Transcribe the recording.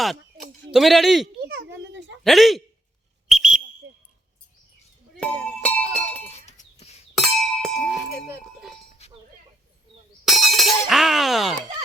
তুমি ready? Ready?